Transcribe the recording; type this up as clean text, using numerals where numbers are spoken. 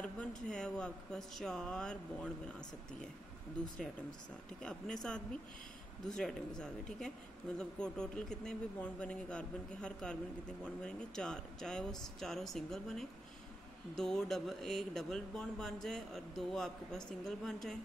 Carbon जो है वो आपके पास 4 बॉन्ड बना सकती है दूसरे एटम के साथ, ठीक है, अपने साथ भी दूसरे एटम के साथ भी, ठीक है। मतलब को टोटल कितने भी बॉन्ड बनेंगे कार्बन के, हर कार्बन कितने बॉन्ड बनेंगे, 4, चाहे वो चारों सिंगल बने, दो डबल, एक डबल बॉन्ड बन जाए और दो आपके पास सिंगल बन जाए।